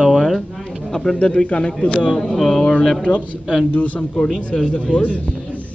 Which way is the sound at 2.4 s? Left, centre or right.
Centre.